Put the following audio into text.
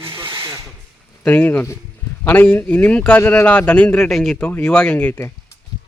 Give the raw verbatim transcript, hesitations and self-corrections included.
ತೆಂಗಿನ ತೋಟ. ಅಣ್ಣ, ಇನ್ ನಿಮ್ಮ ಕಾಲದಲ್ಲೆಲ್ಲ ದನಿಂದ ರೇಟ್ ಹೆಂಗಿತ್ತು? ಇವಾಗ ಹೆಂಗೈತೆ?